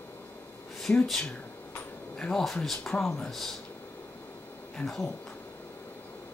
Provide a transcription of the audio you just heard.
Future that offers promise and hope.